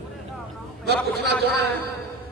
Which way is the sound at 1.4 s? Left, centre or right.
Right.